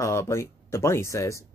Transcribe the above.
The bunny says.